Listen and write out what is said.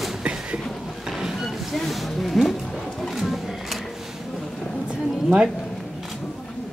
राजा। छ नि। माइक।